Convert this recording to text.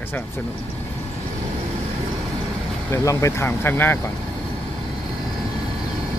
สนับสนุน เดี๋ยวลองไปถามคันหน้าก่อน